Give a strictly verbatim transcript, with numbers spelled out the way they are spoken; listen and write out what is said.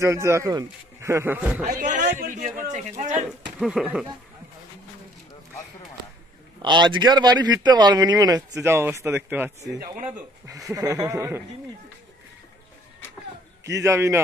চলছে এখন। আজকে আর বাড়ি ফিরতে পারবো নি মনে হচ্ছে, যা অবস্থা দেখতে পাচ্ছি। কি যাবি না।